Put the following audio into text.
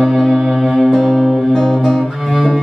(no speech)